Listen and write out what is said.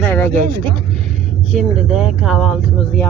Eve geçtik. Şimdi de kahvaltımızı yaptık.